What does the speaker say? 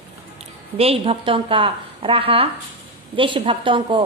देशभक्तों का रहा देशभक्तों को।